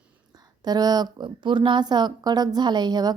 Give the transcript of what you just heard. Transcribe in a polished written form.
तर पूर्ण असं कडक झालं आहे हे बघा.